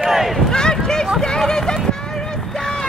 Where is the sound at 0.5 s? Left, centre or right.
Left.